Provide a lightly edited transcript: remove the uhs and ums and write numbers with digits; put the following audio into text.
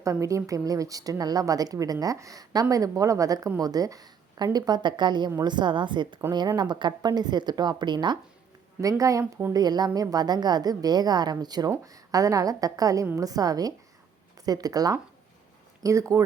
இப்போ மீடியம் ஃப்ளேம்லேயே வச்சுட்டு நல்லா வதக்கி விடுங்க. நம்ம இது போல் வதக்கும் போது கண்டிப்பாக தக்காளியை முழுசாக தான் சேர்த்துக்கணும். ஏன்னா நம்ம கட் பண்ணி சேர்த்துட்டோம் அப்படின்னா வெங்காயம் பூண்டு எல்லாமே வதங்காது, வேக ஆரம்பிச்சிரும். அதனால் தக்காளி முழுசாகவே சேர்த்துக்கலாம். இது கூட.